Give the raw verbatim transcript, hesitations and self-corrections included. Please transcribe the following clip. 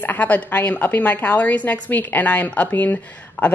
I have a, I am upping my calories next week, and I am upping the